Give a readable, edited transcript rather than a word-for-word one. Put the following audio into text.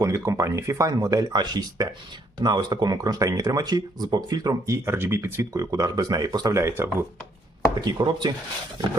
Від компанії Fifine, модель A6T. На ось такому кронштейні тримачі з поп-фільтром і RGB підсвіткою, куди ж без неї. Поставляється в такій коробці.